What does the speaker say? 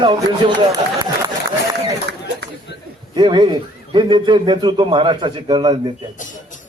150 मध्ये. हे हे हे नेते, नेतृत्व महाराष्ट्राचे करणारे नेते आहेत.